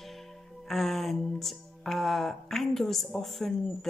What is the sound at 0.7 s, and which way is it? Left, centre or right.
Speech, centre.